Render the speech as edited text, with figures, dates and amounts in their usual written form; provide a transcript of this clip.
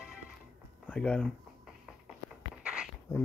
I got him.